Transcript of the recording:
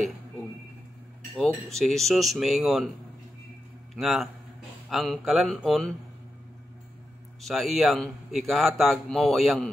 Og si Jesus miingon nga ang kalan-on sa iyang ikahatag mao iyang.